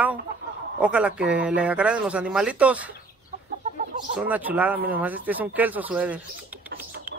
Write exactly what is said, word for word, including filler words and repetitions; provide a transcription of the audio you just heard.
Ojalá que le agraden los animalitos. Son una chulada, miren más. Este es un Kelso Sweater.